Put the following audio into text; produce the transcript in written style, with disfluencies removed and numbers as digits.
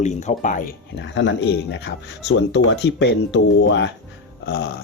O-ring เข้าไปนะเท่านั้นเองนะครับ ส่วนตัวที่เป็นตัว